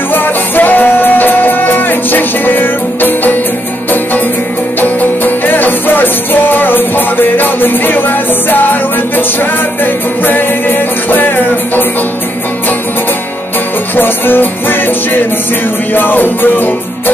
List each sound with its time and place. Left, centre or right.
0.1 s music: left
4.7 s music: left
13.9 s music: left